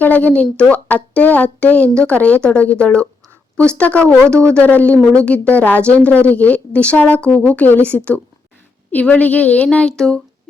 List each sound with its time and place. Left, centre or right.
0.0 s a woman's voice: left